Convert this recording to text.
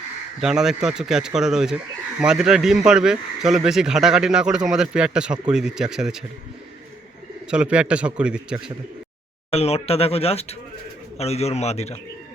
ডানা দেখতে পাচ্ছ ক্যাচ করা রয়েছে। মাদিটা ডিম পারবে। চলো বেশি ঘাটাঘাটি না করে তোমাদের পেয়ারটা শখ করিয়ে দিচ্ছি একসাথে ছেড়ে। চলো পেয়ারটা শখ করিয়ে দিচ্ছি একসাথে। নটটা দেখো জাস্ট, আর ওই যে ওর মাদিটা।